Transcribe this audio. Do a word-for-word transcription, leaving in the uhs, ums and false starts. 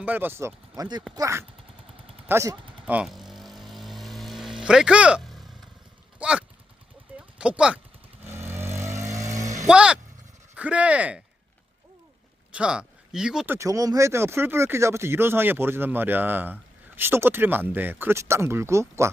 밟았어. 완전히 꽉. 다시. 어. 브레이크! 꽉! 어때요? 더 꽉! 꽉! 그래! 자, 이것도 경험해야 되는 풀 브레이크 잡을 때 이런 상황이 벌어진단 말이야. 시동 꺼트리면 안 돼. 클러치 딱 물고 꽉.